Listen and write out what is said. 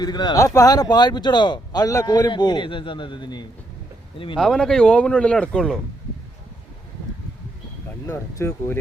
ആ ഫഹാനെ പായിപ്പിച്ചടോ, അള്ള കോലും പോവും. അവനൊക്കെ ഈ ഓവനുള്ളിൽ അടക്കുള്ളൂ. കണ്ണുറച്ച് കോലി.